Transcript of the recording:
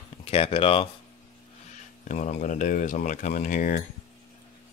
And cap it off. And what I'm going to do is I'm going to come in here.